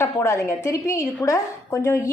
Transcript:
போடாதீங்க. திருப்பியும் இது கூட கொஞ்சம்.